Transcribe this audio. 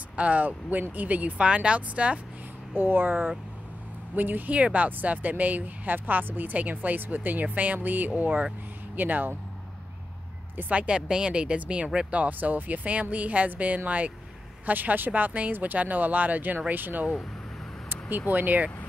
When either you find out stuff or when you hear about stuff that may have possibly taken place within your family, or, you know, it's like that Band-Aid that's being ripped off. So if your family has been like hush hush about things, which I know a lot of generational people in their